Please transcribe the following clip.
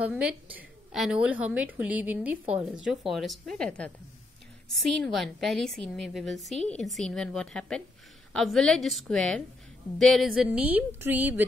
Hermit, an old hermit who live in the forest, जो forest में रहता था। Scene 1, पहली scene में we will see in scene 1 what happened. A village square, there is a neem tree with